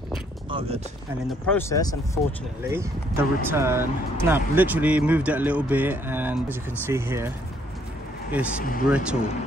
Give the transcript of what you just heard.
Buggered. And in the process, unfortunately, the return snapped, literally moved it a little bit, and as you can see here, it's brittle.